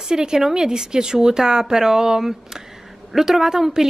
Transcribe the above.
Serie che non mi è dispiaciuta, però l'ho trovata un pelino.